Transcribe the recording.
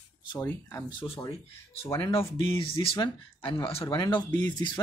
Sorry, I'm so sorry. So one end of B is this one, and sorry, one end of B is this one.